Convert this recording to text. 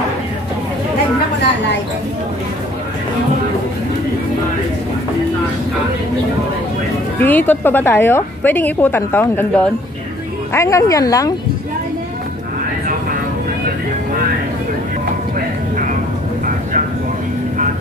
Live na ko na, live. Iikot pa ba tayo? Pwedeng ikutan to hanggang doon? Ay, hanggang yan lang.